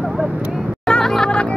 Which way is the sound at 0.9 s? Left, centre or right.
Centre.